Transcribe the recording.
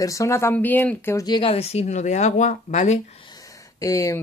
Persona también que os llega de signo de agua, ¿vale?